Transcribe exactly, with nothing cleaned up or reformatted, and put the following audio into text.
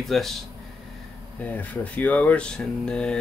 This uh, for a few hours and uh,